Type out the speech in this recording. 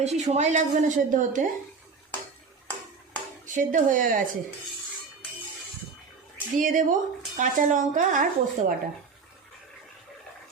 বেশি সময় লাগবে না সেদ্ধ হতে, সেদ্ধ হয়ে গেছে। দিয়ে দেব কাঁচা লঙ্কা আর পোস্ত বাটা।